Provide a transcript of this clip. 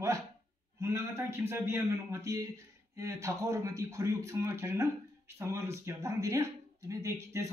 བ། སྔོན་ལ་ང་ཏང་ཁྱིམ་ས་བི་ཡ་མེ་ནོག། ང་ཏི་མཐའ་འཁོར་ང་ཏི་ཁོར་ཡུག་ཚང་མ་ཁྱེར་ན་གཙང་མ་ལུས་ཀྱག། དང་དེ་རིང་དེ་ནས་དེ་ཚང་